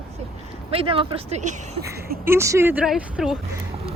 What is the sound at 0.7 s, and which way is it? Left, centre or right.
Speech, centre.